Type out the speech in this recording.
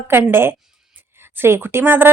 ഒക്കെ ഉണ്ട്. ശ്രീകുട്ടി മാത്രം.